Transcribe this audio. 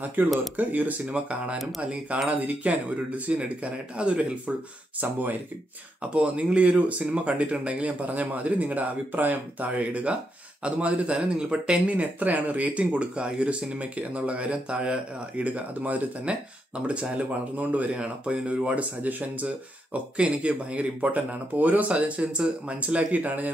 ബാക്കിയുള്ളവർക്ക് ഈ ഒരു സിനിമ കാണാനും അല്ലെങ്കിൽ കാണാതിരിക്കാനും ഒരു ഡിസിഷൻ എടുക്കാനായിട്ട് അതൊരു ഹെൽപ്ഫുൾ സംഭവമായിരിക്കും. അപ്പോൾ നിങ്ങൾ ഈ ഒരു സിനിമ കണ്ടിട്ടുണ്ടെങ്കിൽ ഞാൻ പറഞ്ഞ മാതിരി നിങ്ങളുടെ അഭിപ്രായം താഴെ ഇടുക. അതുമാതിരി തന്നെ നിങ്ങളിപ്പോൾ 10-ന് എത്രയാണ് റേറ്റിംഗ് കൊടുക്കുക ഈ ഒരു സിനിമയ്ക്ക് എന്നുള്ള കാര്യം താഴെ ഇടുക. അതുമാതിരി തന്നെ നമ്മുടെ ചാനൽ വളർന്നുകൊണ്ട് വരികയാണ്. അപ്പോൾ ഇതിന് ഒരുപാട് സജഷൻസ് ഒക്കെ എനിക്ക് ഭയങ്കര ഇമ്പോർട്ടന്റ് ആണ്. അപ്പോൾ ഓരോ സജഷൻസ് മനസ്സിലാക്കിയിട്ടാണ് ഞാൻ